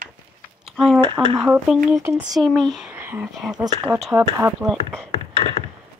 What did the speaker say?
I'm hoping you can see me. Okay, let's go to a public.